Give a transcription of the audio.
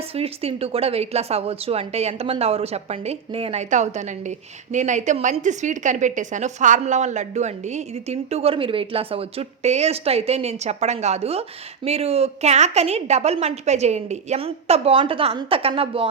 Sweets తింటూ కూడా weight loss అవ్వచ్చు అంటే ఎంతమంది అవరు చెప్పండి? నేనైతే అవుతానండి. నేనైతే మంచి స్వీట్ కనిపెట్టేశాను, ఫార్ములా 1 లడ్డు అండి. ఇది తింటూ కూడా మీరు వెయిట్ లాస్ అవ్వచ్చు. టేస్ట్ అయితే నేను చెప్పడం కాదు, మీరు కేక్ అని డబల్ మల్టిప్లై చేయండి, ఎంత బాగుంటుందో అంతకన్నా బాగుంది.